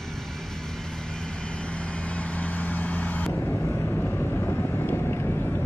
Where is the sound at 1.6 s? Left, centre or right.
Centre.